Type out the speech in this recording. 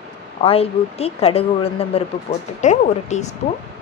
Oil ஊற்றி கடுகு உளுந்தம்பருப்பு போட்டுட்டு ஒரு டீஸ்பூன்.